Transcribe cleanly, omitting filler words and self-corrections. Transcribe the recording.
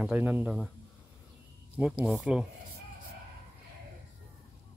Tây Ninh rồi nè, mướt mượt luôn.